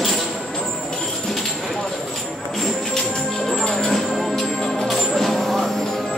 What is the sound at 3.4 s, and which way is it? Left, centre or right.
Music, centre.